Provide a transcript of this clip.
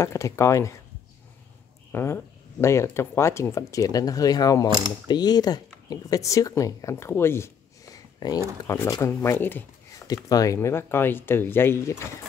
Bác có thể coi này. Đó, đây là trong quá trình vận chuyển nên nó hơi hao mòn một tí thôi, những cái vết xước này ăn thua gì. Đấy, còn nó con máy thì tuyệt vời, mấy bác coi từ dây.